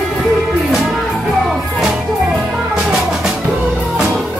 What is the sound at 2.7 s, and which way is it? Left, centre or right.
Music, centre.